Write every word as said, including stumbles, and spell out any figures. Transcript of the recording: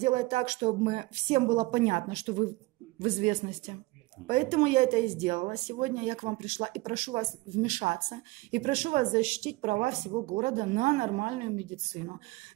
Сделать так, чтобы всем было понятно, что вы в известности. Поэтому я это и сделала. Сегодня я к вам пришла и прошу вас вмешаться, и прошу вас защитить права всего города на нормальную медицину.